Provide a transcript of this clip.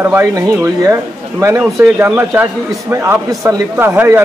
कार्रवाई नहीं हुई है। मैंने उनसे ये जानना चाहा कि इसमें आपकी संलिप्तता है या।